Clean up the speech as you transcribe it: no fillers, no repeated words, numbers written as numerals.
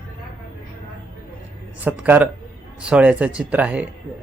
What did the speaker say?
सत्कार सोहळ्याचं चित्र आहे.